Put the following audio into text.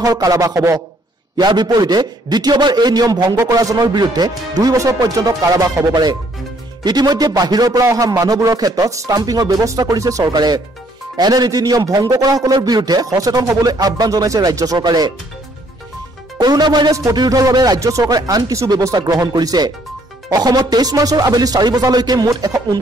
কাৰাবাস হ'ব। ইয়াৰ বিপৰীতে দ্বিতীয়বাৰ এই নিয়ম ভংগ কৰাজনৰ বিৰুদ্ধে 2 বছৰ পৰ্যন্ত কাৰাবাস হ'ব পাৰে। ইতিমধ্যে বাহিৰৰ পৰা অহা মানুহবোৰৰ ক্ষেত্ৰত ষ্টাম্পিঙৰ ব্যৱস্থা কৰিছে চৰকাৰে। এনে নীতি নিয়ম ভংগ কৰাসকলৰ বিৰুদ্ধে সচেতন হ'বলৈ আহ্বান জনাইছে ৰাজ্য চৰকাৰে। কৰোনা ভাইৰাছ প্ৰতিৰোধৰ বাবে ৰাজ্য চৰকাৰে আন কিছু ব্যৱস্থা গ্ৰহণ কৰিছে। অসমত 23 মাৰ্চৰ আবেলি 4 বজালৈকে মুঠ 1।